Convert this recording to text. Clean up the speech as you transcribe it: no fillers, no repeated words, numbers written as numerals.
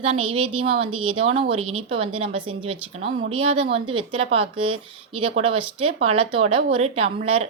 தான் நெய்வேத்தியமாக வந்து ஏதோன ஒரு இனிப்பை வந்து நம்ம செஞ்சு வச்சுக்கணும். முடியாதவங்க வந்து வெத்தலை பாக்கு இதை கூட வச்சுட்டு பழத்தோட ஒரு டம்ளர்.